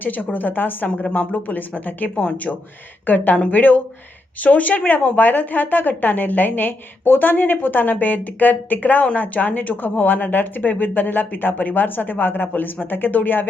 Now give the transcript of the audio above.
ઝઘડો થતા સમગ્ર મામલો પોલીસ મથકે પહોંચ્યો. ઘટનાનો વિડીયો સોશિયલ મીડિયામાં વાયરલ થયા હતા. ઘટનાને લઈને પોતાની અને પોતાના બે દીકરાઓના જાનને જોખમ હોવાના ડરથી ભયભીત બનેલા પિતા પરિવાર સાથે વાગરા પોલીસ મથકે દોડી આવ્યા.